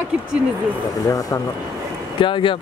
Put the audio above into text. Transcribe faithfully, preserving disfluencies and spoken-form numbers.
Takipçiniziz. Gel gel.